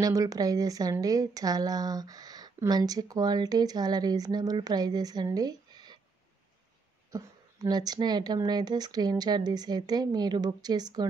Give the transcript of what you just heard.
Reasonable prices అండి. చాలా మంచి క్వాలిటీ, చాలా రీజనబుల్ ప్రైజెస్ అండి. నచ్చిన ఐటెంని అయితే స్క్రీన్ షాట్ తీసి అయితే మీరు బుక్ చేసుకోండి.